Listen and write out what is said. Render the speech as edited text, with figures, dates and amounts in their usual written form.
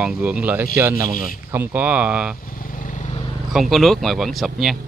Còn gượng lại ở trên nè mọi người, không có nước mà vẫn sụp nha.